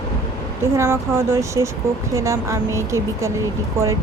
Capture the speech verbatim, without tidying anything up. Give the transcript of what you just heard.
তো এখানে আমার খাওয়া দাওয়া শেষ, কোক খেলাম আর মেয়েকে বিকালে রেডি করে।